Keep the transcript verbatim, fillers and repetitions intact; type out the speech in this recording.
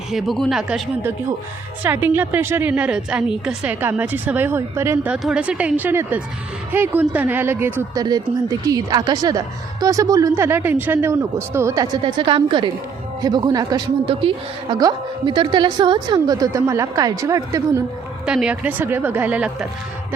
हे बघून आकाश म्हणतो की हो, स्टार्टिंगला प्रेशर येणारच आणि कसं आहे, कामाची सवय होईपर्यंत थोडंसं टेन्शन येतंच. हे ऐकून तनया लगेच उत्तर देत म्हणते की आकाश दादा, तो असं बोलून त्याला टेन्शन देऊ नकोस, तो त्याचं त्याचं काम करेल. हे बघून आकाश म्हणतो की अगं, मी तर त्याला सहज सांगत होतं मला काळजी वाटते म्हणून. तनयाकडे सगळे बघायला लागतात.